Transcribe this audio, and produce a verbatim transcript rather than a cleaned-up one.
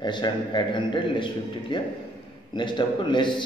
Add hundred less fifty किया। Next आपको less.